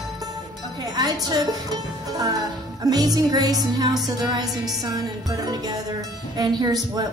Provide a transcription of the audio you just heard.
Okay, I took Amazing Grace and House of the Rising Sun and put them together, and here's what